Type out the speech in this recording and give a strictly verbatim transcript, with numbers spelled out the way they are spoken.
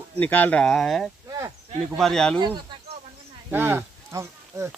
निकाल रहा है निकोबारी आलू। हम्म।